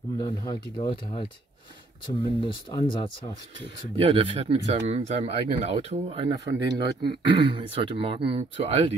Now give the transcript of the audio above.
Um dann halt die Leute halt zumindest ansatzhaft zu bedienen. Ja, der fährt mit seinem eigenen Auto. Einer von den Leuten ist heute Morgen zu Aldi.